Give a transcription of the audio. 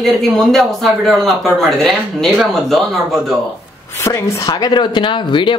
ಇದೇ ರೀತಿ ಮುಂದೆ ಹೊಸ ವಿಡಿಯೋಗಳನ್ನ ಅಪ್ಲೋಡ್ ಮಾಡಿದ್ರೆ ನೀವೇ ಮೊದಲು ನೋಡ್ಬೋದು. ಫ್ರೆಂಡ್ಸ್, ಹಾಗಾದ್ರೆ ಇವತ್ತಿನ ವಿಡಿಯೋ.